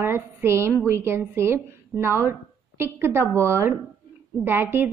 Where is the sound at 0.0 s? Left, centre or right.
Right.